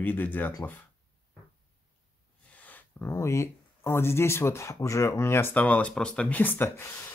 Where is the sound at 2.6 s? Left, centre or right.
Left.